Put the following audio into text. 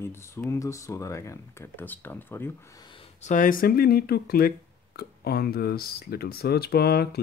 Zoom this so that I can get this done for you. So I simply need to click on this little search bar, click.